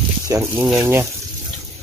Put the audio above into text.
Kasi ang ingay niya.